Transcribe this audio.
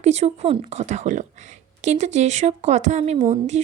কিছুক্ষণ কথা হলো, কিন্তু যেসব কথা আমি মন দিয়ে।